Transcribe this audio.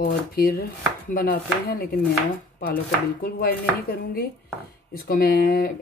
और फिर बनाते हैं। लेकिन मैं पालक को बिल्कुल बॉयल नहीं करूँगी, इसको मैं।